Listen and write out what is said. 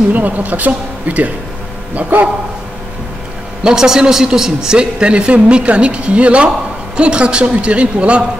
Stimulant la contraction utérine. D'accord? Donc ça, c'est l'ocytocine. C'est un effet mécanique qui est la contraction utérine pour la